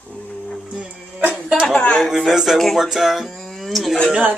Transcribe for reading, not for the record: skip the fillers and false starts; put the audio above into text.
Oh, wait, we missed that one more time. You know.